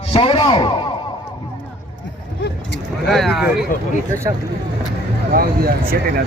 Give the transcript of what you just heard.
Saurav.